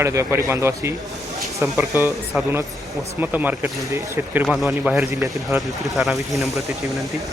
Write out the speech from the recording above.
हळद व्यापारी बांधवाशी संपर्क साधूनच वसमत मार्केटमध्ये शेतकरी बांधवांनी बाहेर जिल्ह्यातील हळद विक्रीस आणावी ही नम्रतेची विनंती.